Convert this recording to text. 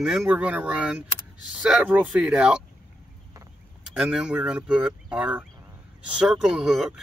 And then we're going to run several feet out, and then we're going to put our circle hook.